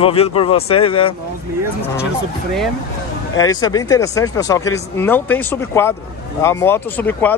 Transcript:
Desenvolvido por vocês, né? Nós mesmos, que tira o subframe. É, isso é bem interessante, pessoal, que eles não têm subquadro. A moto, o subquadro.